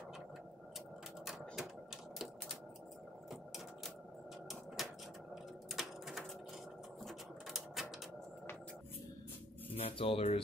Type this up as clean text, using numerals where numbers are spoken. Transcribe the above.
And that's all there is.